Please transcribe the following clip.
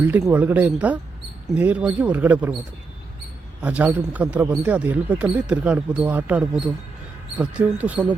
Building ಒಳಗಡೆಯಿಂದ ನೇರವಾಗಿ ಹೊರಗಡೆ ಬರ್ಬೋದು. ಆ ಜಾಲರಿ ಮುಖಾಂತರ ಬಂದು ಅದು ಎಲ್ಲಿ ಬೇಕಲ್ಲಿ ತಿರುಗಾಡ್ಬೋದು, ಆಟ ಆಡ್ಬೋದು, ಪ್ರತಿಯೊಂದು ಸೌಲಭ್ಯ.